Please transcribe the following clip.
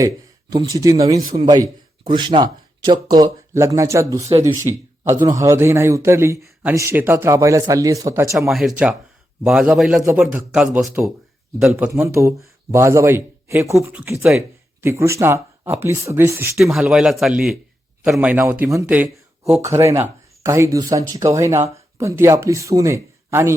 तुमची ती नवीन सूनबाई कृष्णा चक्क लग्नाच्या दुसऱ्या दिवशी अजून हळदही नाही उतरली आणि शेतात राबायला चालली आहे स्वतःच्या माहेरच्या. बाजाबाईला जबर धक्काच बसतो. दलपत म्हणतो, बाजाबाई, हे खूप चुकीचं आहे. ती कृष्णा आपली सगळी सिस्टीम हलवायला चाललीये. तर मैनावती म्हणते, हो खरंय ना, काही दिवसांची कव्हायना पण ती आपली सून आहे आणि.